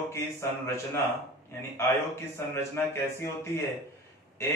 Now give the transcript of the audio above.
की संरचना यानी आयोग की संरचना कैसी होती है?